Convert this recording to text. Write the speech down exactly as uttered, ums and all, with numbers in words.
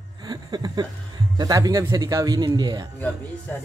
Tetapi nggak bisa dikawinin dia ya? Nggak bisa.